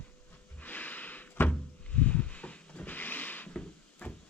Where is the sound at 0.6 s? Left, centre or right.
Left.